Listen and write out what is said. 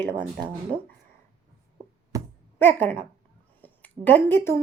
ಹೇಳುವಂಥ ಒಂದು ವ್ಯಾಕರಣ. ಗಂಗೆ.